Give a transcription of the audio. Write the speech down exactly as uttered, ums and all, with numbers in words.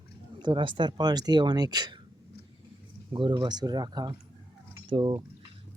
তো রাস্তার পাশ দিয়ে অনেক গরু বাছুর রাখা। তো।